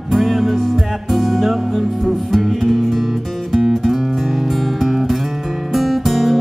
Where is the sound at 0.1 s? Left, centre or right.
Centre.